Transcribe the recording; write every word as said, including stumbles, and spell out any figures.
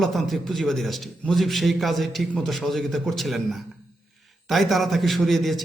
আমলাতান্ত্রিক পুঁজিবাদী রাষ্ট্রে। মুজিব সেই কাজে ঠিকমতো সহযোগিতা করছিলেন না, তাই তারা তাকে সরিয়ে দিয়েছে।